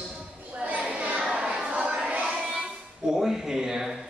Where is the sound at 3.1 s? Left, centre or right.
Centre.